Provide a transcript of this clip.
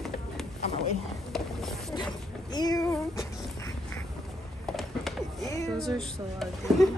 On my way. Ew. Those are so ugly.